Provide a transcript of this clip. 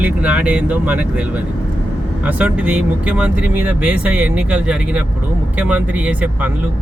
నాడేందో మనకు తెలియదు. అసొంటిది ముఖ్యమంత్రి మీద బేస్ అయ్యే ఎన్నికలు జరిగినప్పుడు ముఖ్యమంత్రి చేసే పనులు.